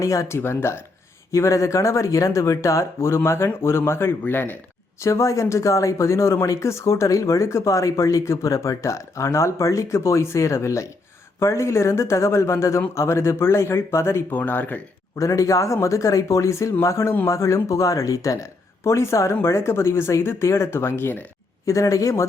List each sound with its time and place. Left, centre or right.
0.0 s speech: left
5.0 s speech: left
14.3 s speech: left
15.2 s speech: left
21.7 s speech: left